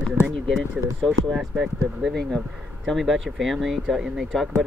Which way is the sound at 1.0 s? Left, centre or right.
Centre.